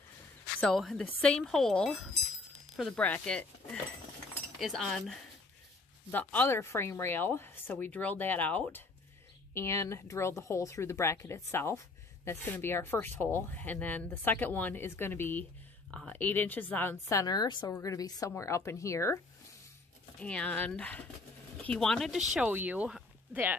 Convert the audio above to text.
So the same hole for the bracket is on the other frame rail. So we drilled that out and drilled the hole through the bracket itself. That's going to be our first hole. And then the second one is going to be 8 inches on center. So we're going to be somewhere up in here. And he wanted to show you that.